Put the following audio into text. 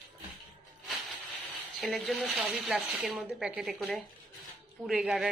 ছেলের জন্য সবই প্লাস্টিকের মধ্যে প্যাকেটে করে পুড়ে গাড়া।